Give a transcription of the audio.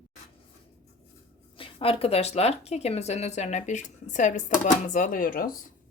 Arkadaşlar, kekimizin üzerine bir servis tabağımızı alıyoruz.